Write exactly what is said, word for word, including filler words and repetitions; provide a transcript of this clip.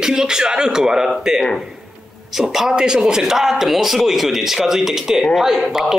気持ち悪く笑って、うん、そのパーテーション越しにダーってものすごい勢いで近づいてきて、うん、はい、バト